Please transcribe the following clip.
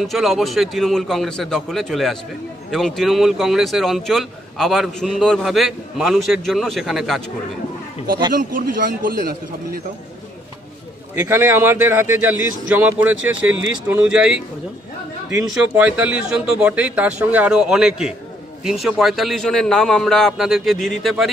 অঞ্চল অবশ্যই তৃণমূল কংগ্রেসের দখলে চলে আসবে এবং তৃণমূল কংগ্রেসের অঞ্চল আবার সুন্দরভাবে মানুষের জন্য সেখানে কাজ করবে। কতজন কর্মী জয়েন করলেন আজকে সব মিলিয়ে তাও? এখানে আমাদের হাতে যা লিস্ট জমা পড়েছে সেই লিস্ট অনুযায়ী 345 জন তো বটেই, তার সঙ্গে আরও অনেকে। 345 জনের নাম আমরা আপনাদেরকে দিয়ে দিতে পারি।